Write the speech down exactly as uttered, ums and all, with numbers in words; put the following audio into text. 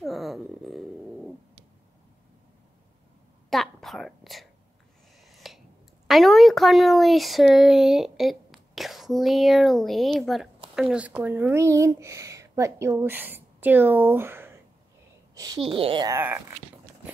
Um, that part. I know you can't really see it clearly, but I'm just going to read, but you'll still hear.